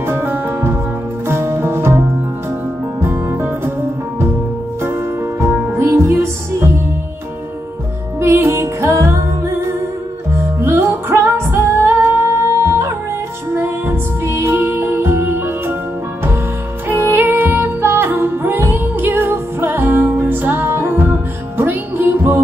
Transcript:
When you see me coming, look across the rich man's field. If I don't bring you flowers, I'll bring you.